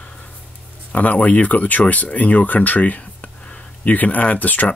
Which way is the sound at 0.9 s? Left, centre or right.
Left.